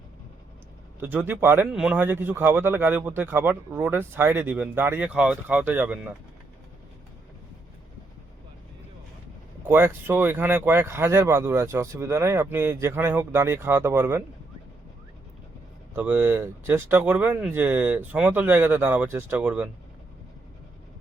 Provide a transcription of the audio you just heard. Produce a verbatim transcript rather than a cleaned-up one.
তো যদি পারেন, মনে হয় যে কিছু খাবো, তাহলে গাড়ির উপর থেকে খাবার রোডের সাইডে দিবেন, দাঁড়িয়ে খাওয়া খাওয়াতে যাবেন না। কয়েকশো, এখানে কয়েক হাজার বাদুড় আছে, অসুবিধা নেই, আপনি যেখানে হোক দাঁড়িয়ে খাওয়াতে পারবেন। তবে চেষ্টা করবেন যে সমতল জায়গাতে দাঁড়াবার চেষ্টা করবেন।